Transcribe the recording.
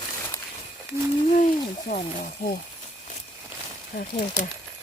เฮ้ย สอนดอกโห โอเคจ้ะ